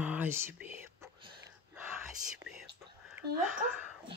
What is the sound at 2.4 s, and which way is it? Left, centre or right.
Whispering, centre.